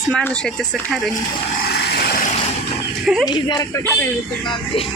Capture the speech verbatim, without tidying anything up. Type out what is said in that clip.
মানুষ হইতেছে খারুনি। নিজের একটা কারণ।